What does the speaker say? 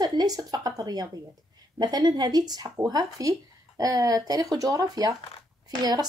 ليست فقط الرياضيات. مثلا هذه تسحقوها في تاريخ وجغرافيا، في رسم.